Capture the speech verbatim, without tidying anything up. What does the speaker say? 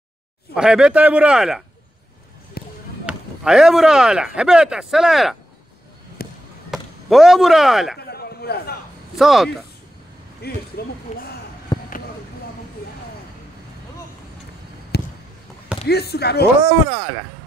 Arrebenta aí, Muralha. Aê, Muralha. Arrebenta, acelera. Boa, Muralha. Solta. Isso, isso, vamos pular. Vamos pular, vamos pular. Isso, garoto. Boa, Muralha.